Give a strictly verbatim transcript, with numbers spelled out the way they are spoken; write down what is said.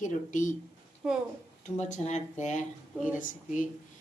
ಅಕ್ಕಿ ರೊಟ್ಟಿ. ಹ್ಞೂ. ತುಂಬ ಚೆನ್ನಾಗಿರುತ್ತೆ ಈ ರೆಸಿಪಿ.